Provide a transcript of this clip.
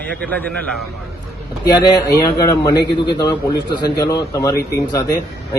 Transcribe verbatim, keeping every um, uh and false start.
અહીંયા કેટલા જણને લાવવામાં આવે? અત્યારે અહીંયા આગળ મને કીધું કે તમે પોલીસ સ્ટેશન ચાલો તમારી ટીમ સાથે.